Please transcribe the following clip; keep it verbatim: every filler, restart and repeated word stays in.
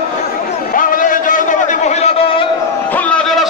বাংলাদেশ জাতীয়তাবাদী মহিলা দল খুলনা জেলা।